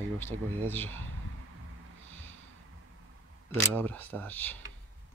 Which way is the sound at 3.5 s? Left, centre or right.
Centre.